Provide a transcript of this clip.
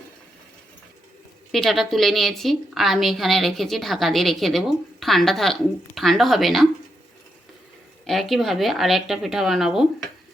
পিঠাটা তুলে নিয়েছি আর আমি এখানে রেখেছি, ঢাকা দিয়ে রেখে দেবো, ঠান্ডা হবে না। একইভাবে আর একটা পিঠা বানাবো।